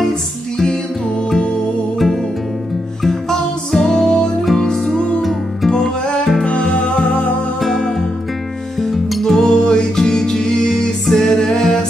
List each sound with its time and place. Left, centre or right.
2.0 s music: centre; by 5.2 s left
5.2 s music: centre
7.6 s music: centre
9.2 s music: centre